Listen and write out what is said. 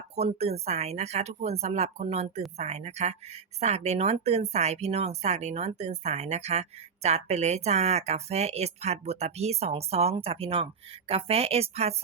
คนตื่นสายนะคะ ทุกคนสำหรับคนนอนตื่นสายนะคะ สากได้นอนตื่นสายพี่น้องสากได้นอนตื่นสายนะคะ จัดไปเลยจ้ากาแฟเอสพัดบุตรพี่2ซองจ้าพี่น้อง กาแฟเอสพัด